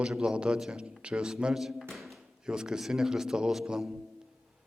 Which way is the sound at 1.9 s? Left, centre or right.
Centre.